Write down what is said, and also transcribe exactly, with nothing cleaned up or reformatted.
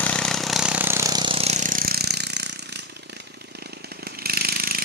(no speech)